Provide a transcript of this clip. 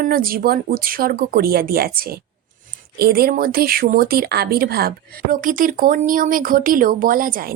জীবন উৎসর্গ করিয়া দিয়াছে। এদের মধ্যে সুমতির আবির্ভাব প্রকৃতির কোন নিয়মে ঘটিল বলা যায়।